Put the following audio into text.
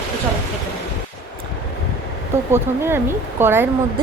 তো চলো খেতে। তো প্রথমে আমি কড়াইয়ের মধ্যে।